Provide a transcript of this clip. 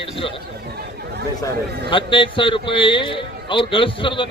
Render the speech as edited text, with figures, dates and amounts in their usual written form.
15,000 ರೂಪಾಯಿ ಅವ್ರು ಗಳಿಸ್ತಾರದ.